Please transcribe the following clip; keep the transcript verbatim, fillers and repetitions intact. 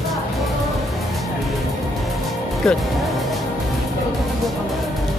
Good.